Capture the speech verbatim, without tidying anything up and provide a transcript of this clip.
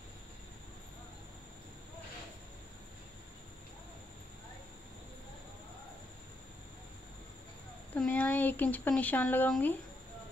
तो मैं यहाँ एक इंच पर निशान लगाऊंगी।